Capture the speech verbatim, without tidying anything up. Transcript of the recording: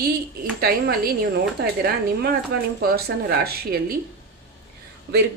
ಈ ಈ ಟೈಮಲ್ಲಿ ನೀವು ನೋಡ್ತಾ ಇದ್ದೀರಾ, ನಿಮ್ಮ ಅಥವಾ ನಿಮ್ಮ ಪರ್ಸನ್ ರಾಶಿಯಲ್ಲಿ.